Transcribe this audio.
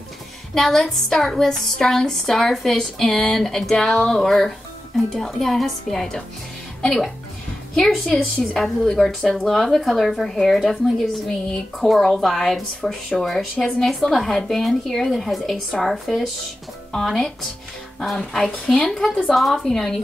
Now let's start with Starling Starfish and Idelle, or Idelle, yeah, it has to be Idelle. Anyway, here she is. She's absolutely gorgeous. I love the color of her hair. Definitely gives me coral vibes for sure. She has a nice little headband here that has a starfish on it. I can cut this off, you know, and you